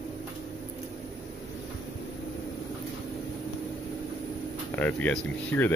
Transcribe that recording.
I don't know if you guys can hear